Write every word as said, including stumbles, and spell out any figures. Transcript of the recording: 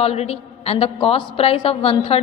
Already, and the cost price of one third.